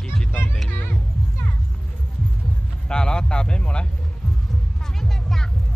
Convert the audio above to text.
Chỉ tông để liu. Ta nó ta bên một đấy.